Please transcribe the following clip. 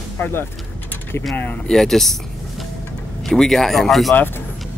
Hard left. Keep an eye on him. Yeah, just, we got him. Hard left.